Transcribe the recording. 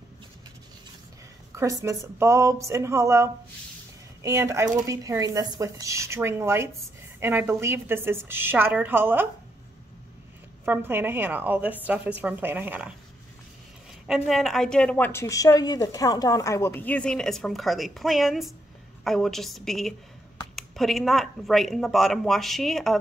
Christmas bulbs in holo. And I will be pairing this with string lights, and I believe this is Shattered Holo from Plannahannah. All this stuff is from Plannahannah. And then I did want to show you the countdown I will be using is from Carly Plans. I will just be putting that right in the bottom washi of